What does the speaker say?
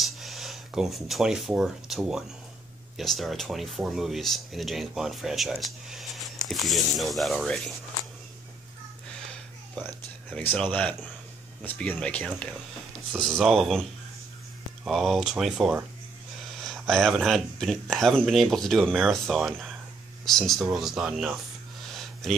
Going from 24 to 1. Yes, there are 24 movies in the James Bond franchise, if you didn't know that already. But having said all that, let's begin my countdown. So this is all of them. All 24. I haven't been able to do a marathon since The World Is Not Enough. And